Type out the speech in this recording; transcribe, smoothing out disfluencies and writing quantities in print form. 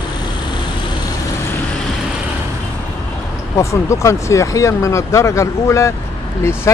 وفندقا سياحيا من الدرجة الأولى.